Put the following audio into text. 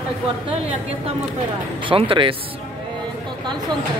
El cuartel y aquí estamos esperando. Son tres. En total son tres.